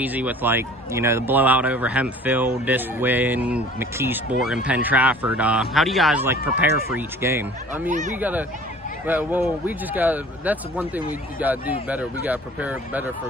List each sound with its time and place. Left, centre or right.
0.0 s a man's voice: centre
7.9 s speech: right
8.2 s a man's voice: centre